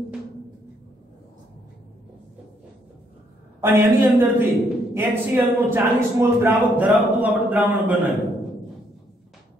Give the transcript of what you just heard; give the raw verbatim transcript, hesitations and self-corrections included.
અને એની અંદરથી H C L નું ચાલીસ મોલ દ્રાવક ધરાવતું આપણે દ્રાવણ બનાવ્યું.